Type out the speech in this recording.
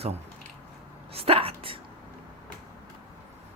스타트!